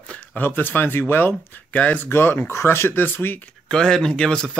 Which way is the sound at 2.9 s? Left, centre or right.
Left.